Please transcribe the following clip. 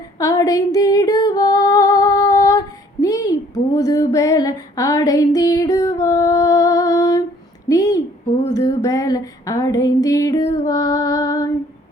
அடைந்திடுவாய். நீ புது பலன் அடைந்திடுவாய். நீ புது பலன் அடைந்திடுவாய்.